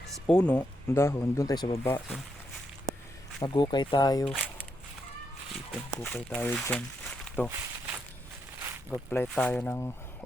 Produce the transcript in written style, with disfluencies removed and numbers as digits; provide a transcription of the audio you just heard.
Puno, dahon, doon tayo sa baba. So, maghukay tayo. Dito, maghukay tayo dyan. Ito. Mag-apply tayo ng